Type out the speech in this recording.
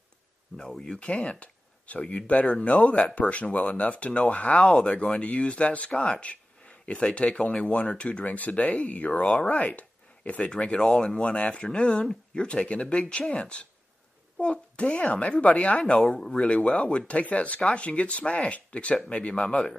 No, you can't. So you'd better know that person well enough to know how they're going to use that scotch. If they take only one or two drinks a day, you're all right. If they drink it all in one afternoon, you're taking a big chance. Well, damn, everybody I know really well would take that scotch and get smashed, except maybe my mother.